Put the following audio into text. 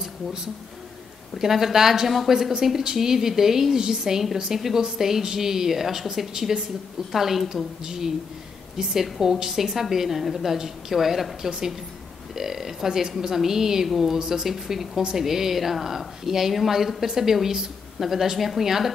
Esse curso, porque na verdade é uma coisa que eu sempre tive, desde sempre. Eu sempre gostei de, acho que eu sempre tive assim, o talento de ser coach sem saber, né? Na verdade, que eu era, porque eu sempre fazia isso com meus amigos, eu sempre fui conselheira. E aí meu marido percebeu isso. Na verdade, minha cunhada